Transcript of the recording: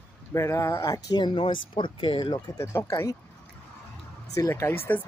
¿verdad? A quien no es porque lo que te toca ahí. Si le caíste